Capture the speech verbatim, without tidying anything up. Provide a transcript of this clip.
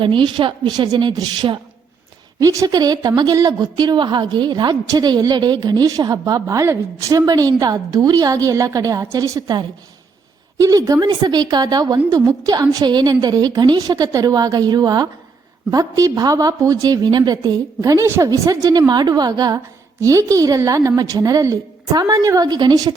ಗಣೇಶ ವಿಸರ್ಜನೆ ದೃಶ್ಯ. ವೀಕ್ಷಕರೇ, ತಮಗೆಲ್ಲ ಗೊತ್ತಿರುವ ಹಾಗೆ ರಾಜ್ಯದ ಎಲ್ಲೆಡೆ ಗಣೇಶ ಹಬ್ಬ ಬಹಳ ವಿಜೃಂಭಣೆಯಿಂದ ಅದ್ದೂರಿಯಾಗಿ ಎಲ್ಲ ಕಡೆ ಆಚರಿಸುತ್ತಾರೆ. ಇಲ್ಲಿ ಗಮನಿಸಬೇಕಾದ ಒಂದು ಮುಖ್ಯ ಅಂಶ ಏನೆಂದರೆ, ಗಣೇಶಕ ತರುವಾಗ ಇರುವ ಭಕ್ತಿ ಭಾವ, ಪೂಜೆ, ವಿನಮ್ರತೆ ಗಣೇಶ ವಿಸರ್ಜನೆ ಮಾಡುವಾಗ ಏಕೆ ಇರಲ್ಲ ನಮ್ಮ ಜನರಲ್ಲಿ? ಸಾಮಾನ್ಯವಾಗಿ ಗಣೇಶ.